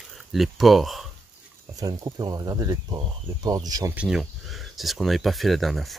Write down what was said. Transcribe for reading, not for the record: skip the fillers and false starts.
Les pores. On va faire une coupe et on va regarder les pores. Les pores du champignon. C'est ce qu'on n'avait pas fait la dernière fois.